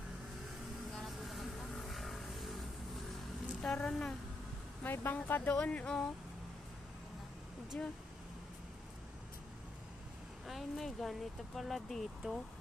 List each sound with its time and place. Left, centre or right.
0.9 s vehicle: centre
3.6 s speech: centre
4.8 s speech: left
7.7 s speech: centre
10.4 s speech: centre